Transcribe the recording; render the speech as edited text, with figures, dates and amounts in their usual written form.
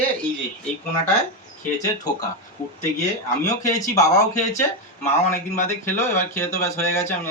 এই যে এই কোনাটায় খেয়েছে ঠোকা উঠতে গিয়ে। আমিও খেয়েছি, বাবাও খেয়েছে, মাও অনেকদিন বাদে খেলো। এবার খেয়ে তো ব্যাস হয়ে গেছে। আমি।